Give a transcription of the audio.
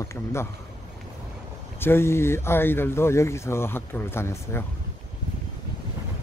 학교입니다. 저희 아이들도 여기서 학교를 다녔어요.